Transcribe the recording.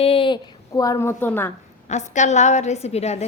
কোয়ার মতো না। আজকাল লাউয়ের রেসিপিটা।